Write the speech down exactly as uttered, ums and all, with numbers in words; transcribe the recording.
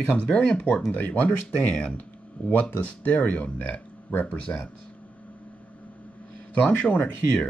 Becomes very important that you understand what the stereonet represents. So I'm showing it here.